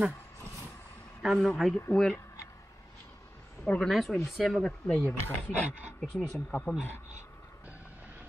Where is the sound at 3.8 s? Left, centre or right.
Centre.